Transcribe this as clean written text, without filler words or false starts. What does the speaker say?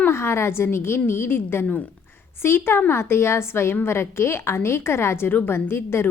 ಮಹಾರಾಜನಿಗೆ ನೀಡಿದ್ದನು. ಸೀತಾಮಾತೆಯ ಸ್ವಯಂವರಕ್ಕೆ ಅನೇಕ ರಾಜರು ಬಂದಿದ್ದರು.